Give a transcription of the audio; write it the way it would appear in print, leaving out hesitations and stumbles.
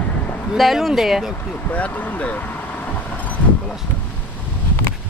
Dar el unde e? Băiatul unde e? Lasă.